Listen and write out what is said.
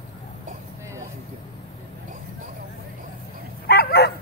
(no speech)